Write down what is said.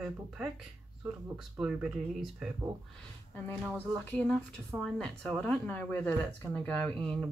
Purple pack. Sort of looks blue, but it is purple. And then I was lucky enough to find that. So I don't know whether that's going to go in.